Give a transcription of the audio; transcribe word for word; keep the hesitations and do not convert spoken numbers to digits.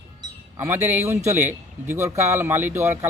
আমাদের এই অঞ্চলে দিগরখাল, মালিডহর।